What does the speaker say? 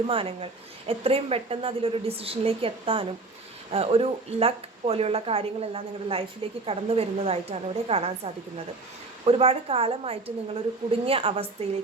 തീരുമാനങ്ങൾ എത്രയും പെട്ടെന്ന് അതിലൊരു ഡിസിഷനിലേക്ക് എത്താനും ഒരു ലക്ക് പോലെയുള്ള കാര്യങ്ങളെല്ലാം നിങ്ങളുടെ ലൈഫിലേക്ക് കടന്നു വരുന്നതായിട്ടാണ് ഇവിടെ കാണാൻ സാധിക്കുന്നത്. ഒരുപാട് കാലമായിട്ട് നിങ്ങളൊരു കുടുങ്ങിയ അവസ്ഥയിലേക്ക്.